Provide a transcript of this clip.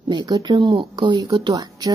每个针目钩一个短针。